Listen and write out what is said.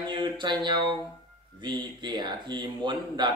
Như tranh nhau, vì kẻ thì muốn đạt.